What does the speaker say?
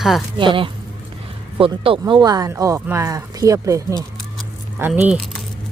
ค่ะเนี่ยฝนตกเมื่อวานออกมาเพียบเลยนี่ อันนี้